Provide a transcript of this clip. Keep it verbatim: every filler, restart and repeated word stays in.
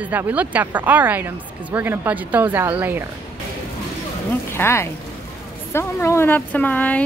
That we looked at for our items, because we're gonna budget those out later. Okay, so I'm rolling up to my